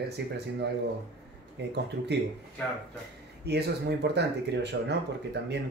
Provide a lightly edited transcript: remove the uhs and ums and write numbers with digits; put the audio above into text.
Siempre haciendo algo constructivo. Claro, claro. Y eso es muy importante, creo yo, ¿no? Porque también